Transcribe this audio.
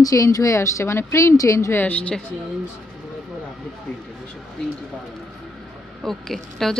Change হয়ে আসছে, মানে প্রিন্ট চেঞ্জ হয়ে আসছে। চেঞ্জ, আপডেট print, এসব প্রিন্টই পাবেন। ওকে, এটা হচ্ছে।